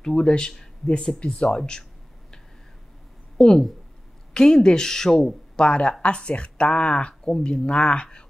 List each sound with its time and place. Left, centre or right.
0.0 s speech: centre
3.3 s speech: centre
5.7 s speech: left